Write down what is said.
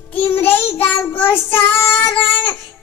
तिम्रै गाउँको शरण।